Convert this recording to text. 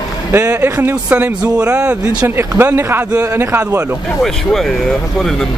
Ixenni ussan imezwura, din ca n iqbal, niɣ ɛad walu? Iwa cwiya, qa twarid